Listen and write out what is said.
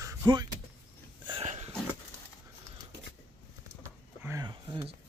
Wow, that is